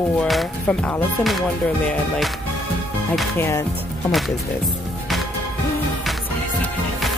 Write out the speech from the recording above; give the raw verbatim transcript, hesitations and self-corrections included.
From Alice in Wonderland. Like, I can't. How much is this? forty-seven ninety-nine.